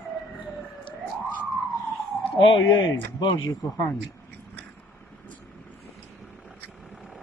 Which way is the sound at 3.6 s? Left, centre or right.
Left.